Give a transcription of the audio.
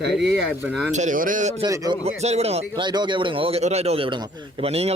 சரி, இப்ப நான் சரி, ஒரே சரி சரி விடுங்க. ரைட், ஓகே விடுங்க. Okay, right, okay விடுங்க. இப்போ நீங்கள்.